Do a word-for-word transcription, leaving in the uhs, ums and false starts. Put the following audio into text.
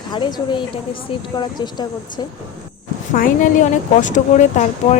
ঘাড়ে চড়ে এটাকে সেট করার চেষ্টা করছে। ফাইনালি অনেক কষ্ট করে তারপর।